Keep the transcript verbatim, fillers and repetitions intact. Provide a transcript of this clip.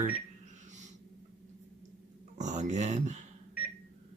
Log in.